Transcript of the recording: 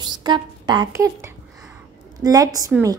का packet. Let's make.